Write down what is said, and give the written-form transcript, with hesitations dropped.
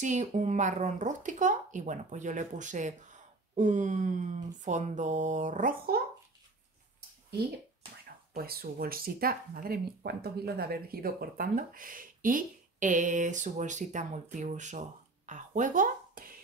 Sí, un marrón rústico y bueno, pues yo le puse un fondo rojo y bueno, pues su bolsita, madre mía, cuántos hilos de haber ido cortando, y su bolsita multiuso a juego.